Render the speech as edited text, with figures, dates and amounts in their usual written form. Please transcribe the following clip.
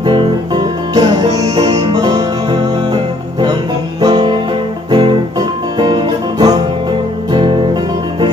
प्यारी माँ, अम्मा। माँ।